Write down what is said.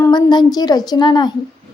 संबंधांची रचना नाही.